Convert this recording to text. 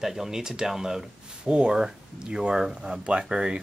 that you'll need to download for your BlackBerry